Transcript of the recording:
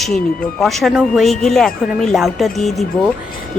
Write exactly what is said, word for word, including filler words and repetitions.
কষিয়ে নিব। কষানো হয়ে গেলে এখন আমি লাউটা দিয়ে দিব।